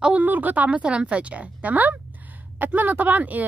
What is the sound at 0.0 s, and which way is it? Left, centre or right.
Speech, right.